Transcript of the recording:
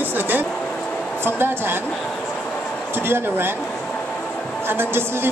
Okay, from that end to the other end, and then just leave.